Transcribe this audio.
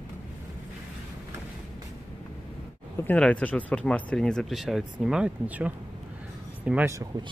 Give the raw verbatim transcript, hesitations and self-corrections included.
Вот мне нравится, что в Спортмастере не запрещают снимать, ничего. Снимай, что хочешь.